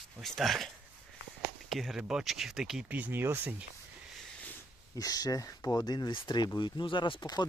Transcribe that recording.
Ось так. Такі грибочки в такій пізній осені. І ще по один вистрибують. Ну, зараз походимо.